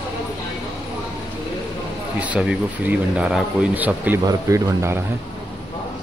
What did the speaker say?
इस सभी को फ्री भंडारा है, कोई सबके लिए भरपेट भंडारा है।